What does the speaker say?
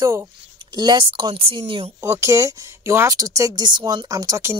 So let's continue, okay? You have to take this one I'm talking.